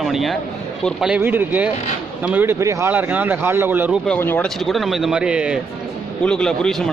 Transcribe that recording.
நீங்கள் ஒரு பழைய வீடு இருக்குது, நம்ம வீடு பெரிய ஹாலாக இருக்குன்னா அந்த ஹாலில் உள்ள ரூப்பை கொஞ்சம் உடச்சிட்டு கூட நம்ம இந்த மாதிரி உள்ளுக்குள்ளே ப்ரொவிஷன்.